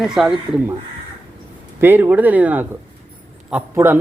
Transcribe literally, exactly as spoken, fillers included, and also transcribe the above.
సావిత్రమ్మ పేరు కూడా తెలియదు నాకు అప్పుడు.